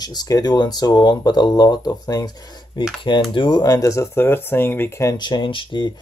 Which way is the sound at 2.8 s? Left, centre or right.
Left.